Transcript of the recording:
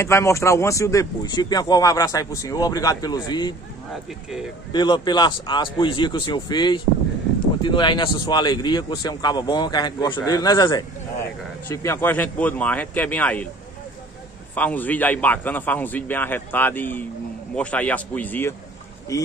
Gente vai mostrar o antes e o depois. Chico Piancó, um abraço aí pro senhor. Obrigado pelos vídeos. Não é de quê? Pelas as poesias que o senhor fez. Continue aí nessa sua alegria, que você é um cabo bom, que a gente gosta dele, né, Zezé? Obrigado. Chico Piancó é gente boa demais, a gente quer bem a ele. Faz uns vídeos aí bacana, faz uns vídeos bem arretados e mostra aí as poesias. E